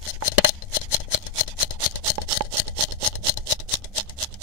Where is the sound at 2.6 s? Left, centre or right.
Left.